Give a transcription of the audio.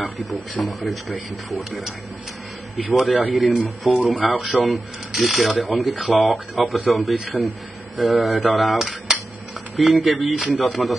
Auch die Boxenmacher entsprechend vorbereiten. Ich wurde ja hier im Forum auch schon nicht gerade angeklagt, aber so ein bisschen darauf hingewiesen, dass man das